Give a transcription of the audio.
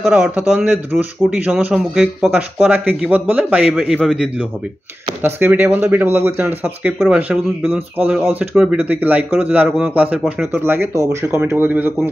করা অর্থাৎ অন্যের দোষ ত্রুটি জনসম্মুখে প্রকাশ করাকে গীবত বলে, বা এইভাবে দিয়ে দিলেও হবে। তো আজকে ভিডিও বন্ধ, ভিডিও ভালো লাগলে চ্যানেলটা সাবস্ক্রাইব করে পাশে balloons call all set করে ভিডিওতে লাইক করো। যদি আরো কোনো ক্লাসের প্রশ্নের উত্তর লাগে তো অবশ্যই কমেন্টে বলে দিবে যে কোন।